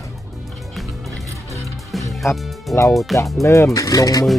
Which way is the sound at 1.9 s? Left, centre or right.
Centre.